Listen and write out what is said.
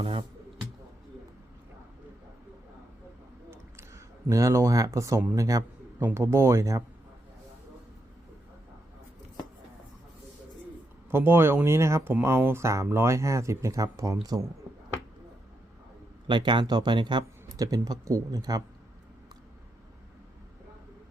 นะครับ เนื้อโลหะผสมนะครับหลวงพ่อโบยนะครับ พ่อโบยองค์นี้นะครับ ผมเอา350นะครับ พร้อมส่ง รายการต่อไปนะครับ จะเป็นพระกุนะครับ